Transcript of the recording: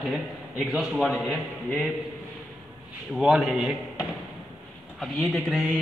है, exhaust valve है, ये वॉल है ये। अब ये देख रहे हैं।